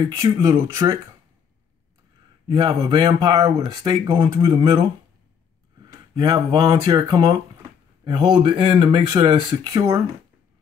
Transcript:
A cute little trick. You have a vampire with a stake going through the middle. You have a volunteer come up and hold the end to make sure that it's secure.